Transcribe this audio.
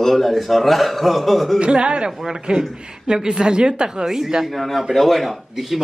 Dólares ahorrados. Claro, porque lo que salió está jodita. Sí, no, pero bueno, dijimos.